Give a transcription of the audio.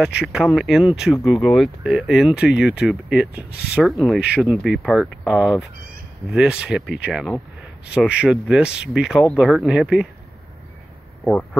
That should come into Google, into YouTube. It certainly shouldn't be part of this hippie channel. So should this be called the Hurtin' Hippie? Or